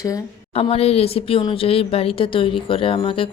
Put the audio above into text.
আমার এই রেসিপি অনুযায়ী বাড়িতে তৈরি করে আমাকে।